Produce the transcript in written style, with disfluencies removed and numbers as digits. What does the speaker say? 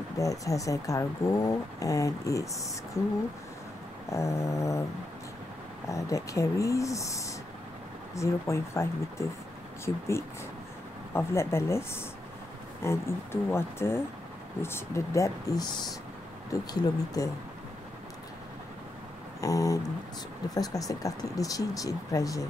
That has a cargo and its crew that carries 0.5 meter cubic of lead ballast and into water, which the depth is 2 kilometer. And the first question, calculate the change in pressure.